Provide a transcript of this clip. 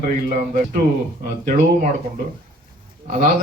ಇಲ್ಲ ಅಂದಷ್ಟು ತೆಳುವು ಮಾಡಿಕೊಂಡು ಅದಾದ.